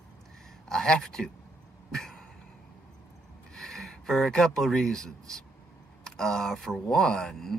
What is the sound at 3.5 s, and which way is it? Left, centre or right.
Speech, centre.